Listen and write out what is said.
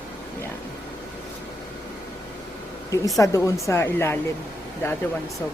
Yan. Yung isa doon sa ilalim. The other one is over.